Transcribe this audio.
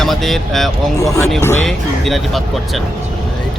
আমাদের অঙ্গহানি হয়ে দিনাতিপাত করছেন।